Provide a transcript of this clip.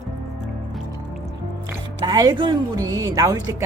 맑은 물이 나올 때까지.